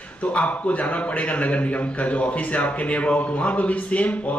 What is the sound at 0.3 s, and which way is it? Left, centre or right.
A man's voice, left.